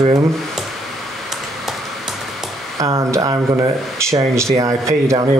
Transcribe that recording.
Room, and I'm going to change the IP down here.